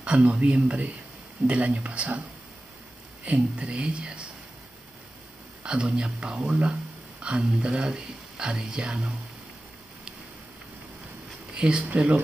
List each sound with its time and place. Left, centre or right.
0.0 s speech: centre
3.3 s speech: right
5.6 s a man's voice: centre
11.5 s a sound: centre
11.8 s speech: right